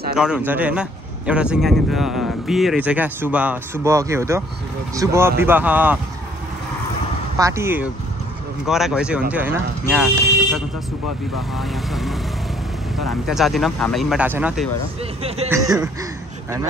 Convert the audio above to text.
Crowd हुन्छ अरे होइन। एउटा चाहिँ यहाँनिर बिहे रहेछ क्या, शुभ शुभ के हो त्यो, शुभ विवाह पार्टी गराएको भए चाहिँ हुन्थ्यो होइन। यहाँ सक्नुहुन्छ शुभ विवाह यहाँ छ होइन, तर हामी त्यहाँ जाँदैनौँ, हामीलाई इन्भाइट आएको छैन त्यही भएर होइन।